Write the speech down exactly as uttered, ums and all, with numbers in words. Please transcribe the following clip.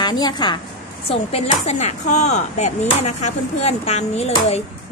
เนี่ยค่ะ ส่งเป็นลักษณะข้อแบบนี้นะคะ เพื่อนๆตามนี้เลย